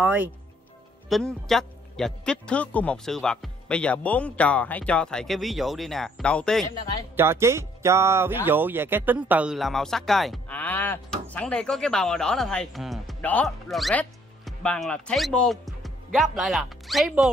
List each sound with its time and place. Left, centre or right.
0.0 s speech: centre
7.2 s speech: centre